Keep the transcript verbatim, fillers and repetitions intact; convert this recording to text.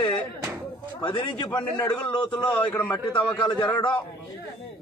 పది నుంచి పన్నెండు అడుగుల లోతులో ఇక్కడ మట్టి తవ్వకాలు జరగడం.